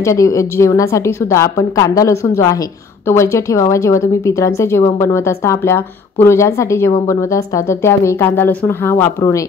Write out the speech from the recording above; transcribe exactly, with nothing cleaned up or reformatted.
जेवणासाठी सुद्धा आपण कांदा लसूण जो आहे तो वरचे ठेवावा. जेव्हा तुम्ही पितरांचं जेवण बनवत असता, आपल्या पूर्वजांसाठी जेवण बनवत असता, तर त्यावेळी कांदा लसूण हा वापरू नये.